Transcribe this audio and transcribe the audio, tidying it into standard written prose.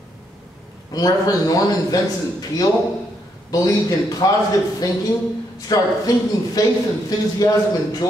Reverend Norman Vincent Peale believed in positive thinking. Start thinking faith, enthusiasm, and joy.